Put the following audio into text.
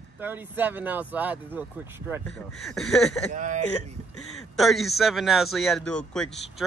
37 now, so I had to do a quick stretch though. Exactly. 37 now, so you had to do a quick stretch.